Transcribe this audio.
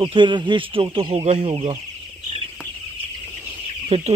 तो फिर heat stroke तो होगा ही होगा। फिर तो।